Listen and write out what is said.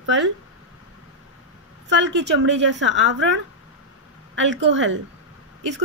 फल, फल की चमड़ी जैसा आवरण, अल्कोहल। इसको।